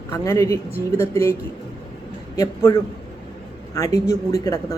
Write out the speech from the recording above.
അങ്ങനെ ഒരു ജീവിതത്തിലേക്ക് എപ്പോഴും അടിഞ്ഞുകൂടി കിടക്കുന്ന.